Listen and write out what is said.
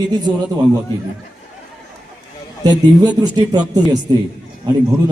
किती जोरात वाहवा केली. त्या दिव्य दृष्टी प्राप्त असते आणि म्हणून.